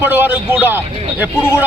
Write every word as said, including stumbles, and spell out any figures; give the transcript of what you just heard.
ఇప్పటి వరకు కూడా ఎప్పుడు కూడా.